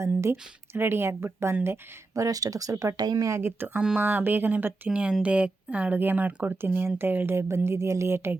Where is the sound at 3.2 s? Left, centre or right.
Right.